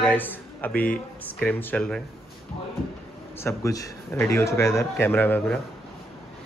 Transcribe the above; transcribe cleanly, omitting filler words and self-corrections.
Guys अभी scrims चल रहे हैं, सब कुछ रेडी हो चुका है इधर, कैमरा वैमरा।